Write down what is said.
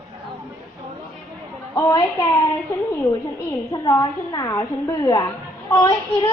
โอ๊ยแก ฉันหิว ฉันอิ่ม ฉันร้อน ฉันหนาว ฉันเบื่อ โอ๊ยอี